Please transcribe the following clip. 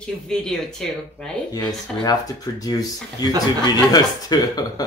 YouTube video too, right? Yes, we have to produce YouTube videos too.